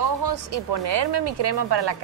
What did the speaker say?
Ojos y ponerme mi crema para la